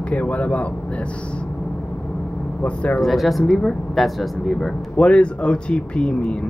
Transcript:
Okay, what about this? What's their Is that Justin Bieber? That's Justin Bieber. What does OTP mean?